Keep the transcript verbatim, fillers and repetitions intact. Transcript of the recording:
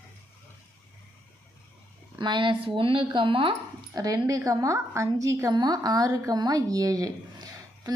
Minus ஒன்று comma ரெண்டு comma அஞ்சு கமா ஆறு கமா ஏழு.